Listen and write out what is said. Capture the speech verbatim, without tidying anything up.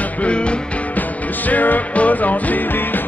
Blue. The sheriff was on T V.